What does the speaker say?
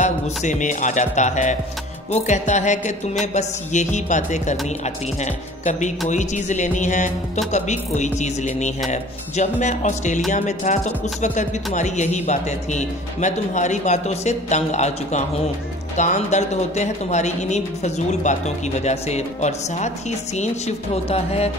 गुस्से में आ जाता है। वो कहता है कि तुम्हें बस यही बातें करनी आती हैं, कभी कोई चीज़ लेनी है तो कभी कोई चीज़ लेनी है। जब मैं ऑस्ट्रेलिया में था तो उस वक़्त भी तुम्हारी यही बातें थीं, मैं तुम्हारी बातों से तंग आ चुका हूँ, कान दर्द होते हैं तुम्हारी इन्हीं फजूल बातों की वजह से। और साथ ही सीन शिफ्ट होता है।